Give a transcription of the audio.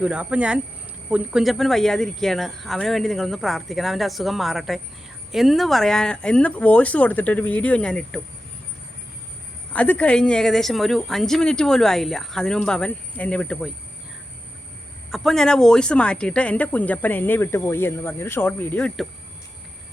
അപ്പം ഞാൻ കുഞ്ചപ്പൻ വയ്യാതിരിക്കുകയാണ്, അവന് വേണ്ടി നിങ്ങളൊന്ന് പ്രാർത്ഥിക്കണം, അവന്റെ അസുഖം മാറട്ടെ എന്ന് വോയിസ് കൊടുത്തിട്ടൊരു വീഡിയോ ഞാൻ ഇട്ടു. അത് കഴിഞ്ഞ് ഏകദേശം ഒരു 5 മിനിറ്റ് പോലും ആയില്ല, അതിനു മുമ്പ് അവൻ എന്നെ വിട്ടുപോയി. അപ്പോൾ ഞാൻ ആ വോയിസ് മാറ്റിയിട്ട് എന്റെ കുഞ്ചപ്പൻ എന്നെ വിട്ടുപോയി എന്ന് പറഞ്ഞൊരു ഷോർട്ട് വീഡിയോ ഇട്ടു.